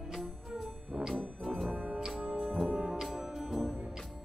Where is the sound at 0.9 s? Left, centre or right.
Centre.